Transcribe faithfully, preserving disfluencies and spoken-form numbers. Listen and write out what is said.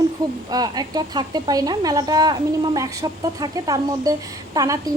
খুব একটা থাকতে পারি না। মেলাটা মিনিমাম এক সপ্তাহ থাকে, তার মধ্যে টানা তিন।